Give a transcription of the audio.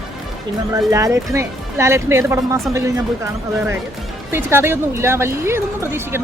പിന്നെ നമ്മളെ ലാലേട്ടന്റെ ഏത് പടം മാസം ഉണ്ടെങ്കിലും ഞാൻ പോയി കാണും, അത് വേറെ കാര്യം. പ്രത്യേകിച്ച് കഥയൊന്നുമില്ല, വലിയ ഇതൊന്നും പ്രതീക്ഷിക്കണ്ട.